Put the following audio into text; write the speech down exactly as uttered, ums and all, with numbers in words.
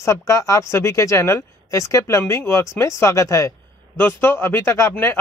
सबका आप सभी के channel S K plumbing works में स्वागत है। दोस्तों, अभी तक आपने।